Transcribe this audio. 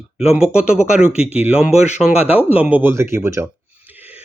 লম্ব কত প্রকার ও কি কি? লম্বের সংজ্ঞা দাও, লম্ব বলতে কি বোঝো?